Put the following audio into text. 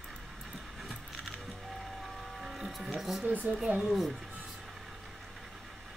O que aconteceu com as luzes?